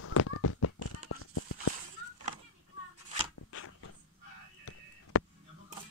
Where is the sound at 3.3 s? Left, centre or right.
Left.